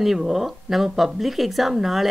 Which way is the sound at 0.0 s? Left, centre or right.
Centre.